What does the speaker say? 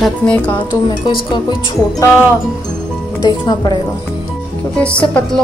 ढकने का, तो मेरे को इसका कोई छोटा देखना पड़ेगा क्योंकि इससे पतला।